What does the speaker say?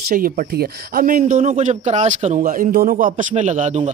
से ये पट्टी है। अब मैं इन दोनों को जब क्रॉस करूंगा, इन दोनों को आपस में लगा दूंगा।